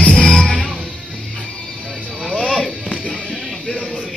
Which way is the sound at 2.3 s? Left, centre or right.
Centre.